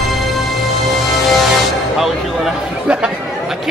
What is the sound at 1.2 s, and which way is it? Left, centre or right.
Music, centre.